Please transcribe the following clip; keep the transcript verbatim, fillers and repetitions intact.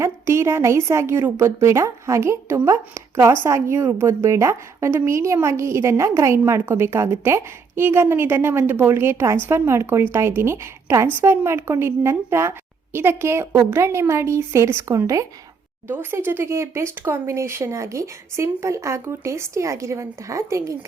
ತೀರಾ ನೈಸಾಗಿಯೂ ರುಬ್ಬೋದು ಬೇಡ, ಹಾಗೆ ತುಂಬ ಕ್ರಾಸ್ ಆಗಿಯೂ ರುಬ್ಬೋದು ಬೇಡ. ಒಂದು ಮೀಡಿಯಮ್ ಆಗಿ ಇದನ್ನು ಗ್ರೈಂಡ್ ಮಾಡ್ಕೋಬೇಕಾಗುತ್ತೆ. ಈಗ ನಾನು ಇದನ್ನು ಒಂದು ಬೌಲ್ಗೆ ಟ್ರಾನ್ಸ್ಫರ್ ಮಾಡ್ಕೊಳ್ತಾ ಇದ್ದೀನಿ. ಟ್ರಾನ್ಸ್ಫರ್ ಮಾಡ್ಕೊಂಡಿದ ನಂತರ ಇದಕ್ಕೆ ಒಗ್ಗರಣೆ ಮಾಡಿ ಸೇರಿಸ್ಕೊಂಡ್ರೆ ದೋಸೆ ಜೊತೆಗೆ ಬೆಸ್ಟ್ ಕಾಂಬಿನೇಷನ್ ಆಗಿ ಸಿಂಪಲ್ ಹಾಗೂ ಟೇಸ್ಟಿ ಆಗಿರುವಂತಹ ತೆಂಗಿನಕಾಯಿ.